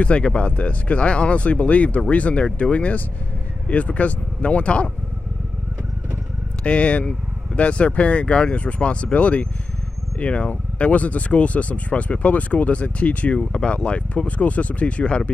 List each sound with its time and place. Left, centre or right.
0.0 s speech: left
6.6 s speech: left